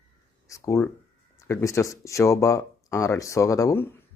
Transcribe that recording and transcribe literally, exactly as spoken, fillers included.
School headmistress ശോഭ R L സ്വാഗതവും.